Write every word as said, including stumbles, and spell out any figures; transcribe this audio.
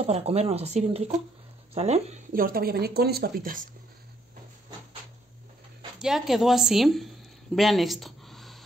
Para comernos así bien rico, ¿sale? Y ahorita voy a venir con mis papitas. Ya quedó así. Vean esto.